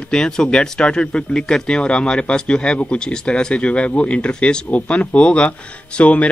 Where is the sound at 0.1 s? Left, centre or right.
Centre.